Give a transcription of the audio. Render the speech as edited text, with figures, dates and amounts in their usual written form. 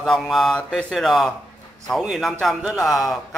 Dòng TCR 6500 rất là.